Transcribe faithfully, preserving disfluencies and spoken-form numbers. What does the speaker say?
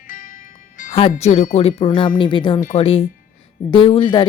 হাত জোড়ো করে প্রণাম নিবেদন করে। দেউলদ্বারে।